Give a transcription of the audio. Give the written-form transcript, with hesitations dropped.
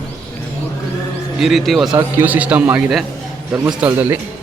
ಈ ರೀತಿ ಹೊಸ ಕ್ಯೂ ಸಿಸ್ಟಮ್ ಆಗಿದೆ ಧರ್ಮಸ್ಥಳದಲ್ಲಿ.